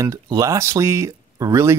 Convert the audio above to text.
And lastly, really